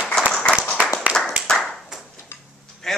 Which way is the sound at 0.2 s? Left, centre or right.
Centre.